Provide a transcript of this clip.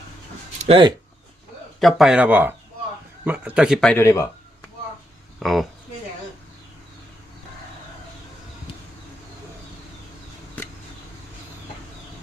เอ้ย เจ้าไปแล้วบ่ มาเจ้าคิดไปเดี๋ยวนี้บ่ เอา ไม่หยัง